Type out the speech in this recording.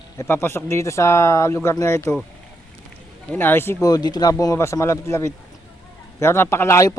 Eh papasok dito sa lugar na ito. Eh naisip ko dito na bumaba sa malapit-lapit. Pero napakalayo pa.